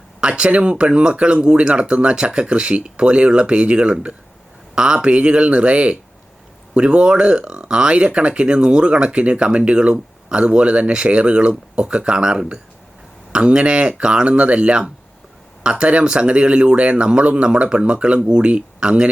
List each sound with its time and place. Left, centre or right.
0.2 s speech: right